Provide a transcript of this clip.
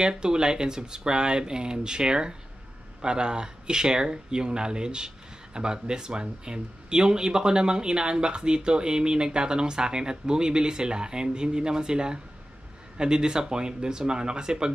Forget to like and subscribe and share para i-share yung knowledge about this one. And yung iba ko namang ina-unbox dito, eh may nagtatanong sa akin at bumibili sila and hindi naman sila nadi-disappoint dun sa mga ano. Kasi pag